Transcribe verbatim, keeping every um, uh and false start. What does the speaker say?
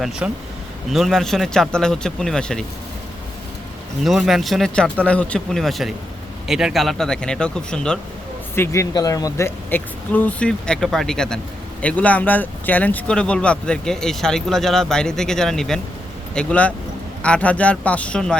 Mansion. নূর ম্যানশনের চারতলায় হচ্ছে পূর্ণিমা শাড়ি। নূর ম্যানশনের চারতলায় হচ্ছে পূর্ণিমা শাড়ি। এটার কালারটা দেখেন, এটাও খুব সুন্দর, সি গ্রিন কালারের মধ্যে এক্সক্লুসিভ একটা পার্টি কাতান। এগুলো আমরা চ্যালেঞ্জ করে বলবো আপনাদেরকে, এই শাড়িগুলো যারা বাইরে থেকে যারা নেবেন, এগুলা আট হাজার পাঁচশো নয়।